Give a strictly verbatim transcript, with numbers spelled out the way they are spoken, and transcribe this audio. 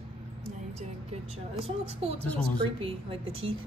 Yeah, you did a good job. This one looks cool too. It's This one looks creepy, like the teeth.